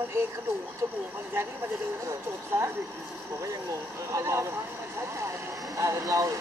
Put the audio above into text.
มันเองกระดูกจมูกมันแทนที่มันจะเดินให้มันจบซะ ผมก็ยังงงเออเอารอมัน ใช้จ่าย เป็นเรา